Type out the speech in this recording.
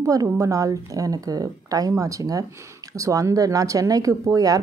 ரொம்ப நாள் எனக்கு டைம் ஆச்சுங்க. ஸோ அந்த நான் சென்னைக்கு போய்.